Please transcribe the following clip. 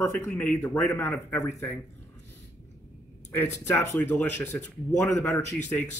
Perfectly made, the right amount of everything. It's absolutely delicious. It's one of the better cheesesteaks.